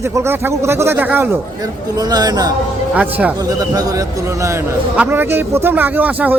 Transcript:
যে কলকাতা ঠাকুর কোথায় কোথায় দেখা হলো? এর তুলনা হয় না। আচ্ছা, কলকাতার ঠাকুরের তুলনা হয় না। আপনারা কি এই প্রথম না আগেও আসা?